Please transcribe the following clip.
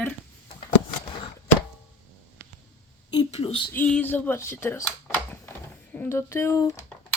I plus. I zobaczcie teraz. Do tyłu.